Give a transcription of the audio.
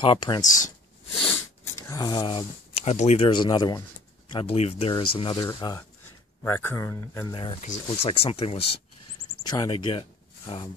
Pawprints. I believe there's another one. I believe there is another raccoon in there because it looks like something was trying to get.